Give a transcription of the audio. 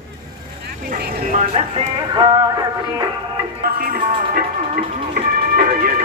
మనసే హారతి.